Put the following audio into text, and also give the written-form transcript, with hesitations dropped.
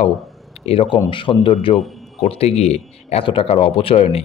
এরকম সৌন্দর্য করতে গিয়ে এত টাকার অপচয় নেই।